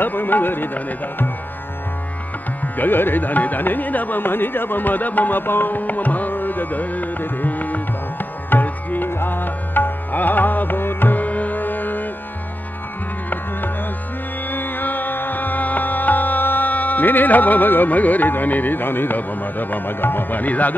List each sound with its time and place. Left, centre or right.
0.0 s music: left
2.6 s music: left
14.5 s music: left